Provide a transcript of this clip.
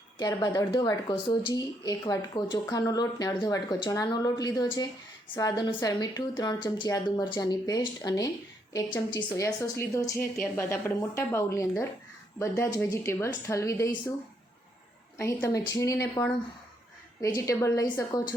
ત્યારબાદ અડધો વાટકો સોજી, એક વાટકો ચોખાનો લોટ ને અડધો વાટકો ચણાનો લોટ લીધો છે. સ્વાદ અનુસાર મીઠું, 3 ચમચી આદુ મરચાંની પેસ્ટ અને 1 ચમચી સોયા સોસ લીધો છે. ત્યારબાદ આપણે મોટા બાઉલની અંદર બધા જ વેજીટેબલ્સ ઠલવી દઈશું. અહીં તમે છીણીને પણ વેજીટેબલ લઈ શકો છો.